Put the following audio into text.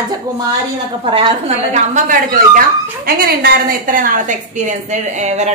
രാജകുമാരി എന്നൊക്കെ പറയാതെ നമുക്ക് അമ്മമ്മയോട് ചോദിക്കാം, എങ്ങനെ ഉണ്ടായിരുന്നു ഇത്രയും നാളത്തെ എക്സ്പീരിയൻസ് ഇവരുടെ?